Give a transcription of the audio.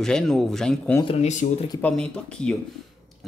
Já é novo, já encontra nesse outro equipamento aqui, ó.